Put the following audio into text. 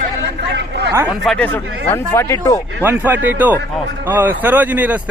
142. 142. 142, Sarojini ರಸ್ತೆ.